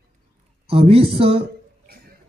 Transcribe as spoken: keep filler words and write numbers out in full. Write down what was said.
वीस.